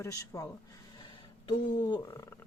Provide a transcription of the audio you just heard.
Перешивала. То.